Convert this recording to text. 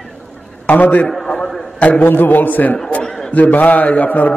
আমাদের এক বন্ধু বলছেন যে ভাই আপনার।